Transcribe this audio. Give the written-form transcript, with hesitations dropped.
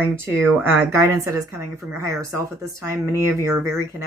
To guidance that is coming from your higher self at this time. Many of you are very connected.